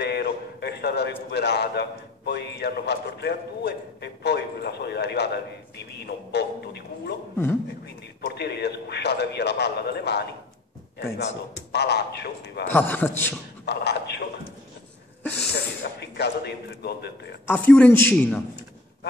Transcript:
È stata recuperata, poi gli hanno fatto il 3-2 e poi la solita arrivata di Divino botto di culo, e quindi il portiere gli ha sgusciata via la palla dalle mani, è arrivato Palaccio, mi pare. Palaccio. Palaccio, ha ficcato dentro il gol del 3. A Fiorentina.